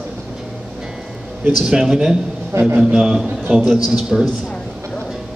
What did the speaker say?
It's a family name. I've been called that since birth.